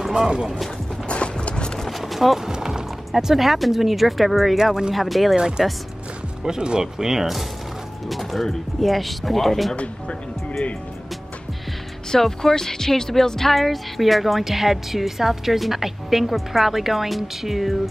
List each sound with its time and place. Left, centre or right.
0.1 s speech: right
1.0 s clip-clop: left
1.9 s a sound: centre
2.5 s music: right
3.3 s speech: centre
5.6 s a woman's voice: centre
12.1 s a woman's voice: centre